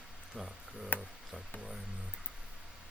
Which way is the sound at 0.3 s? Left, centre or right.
Centre.